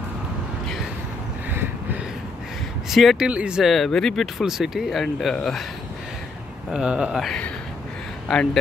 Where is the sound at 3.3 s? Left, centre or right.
Centre.